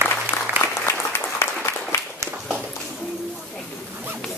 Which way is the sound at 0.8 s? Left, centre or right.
Left.